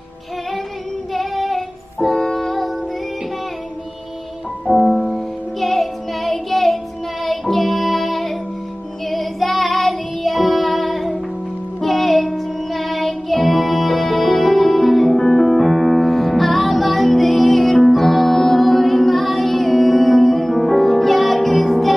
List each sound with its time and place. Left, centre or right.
1.1 s child singing: centre
4.6 s music: centre
5.0 s music: centre